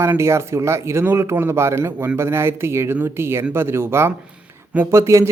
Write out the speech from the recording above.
DRC ഉള്ള 200 litre കൊള്ളുന്ന ബാരലിന് 9,780 രൂപ. 35.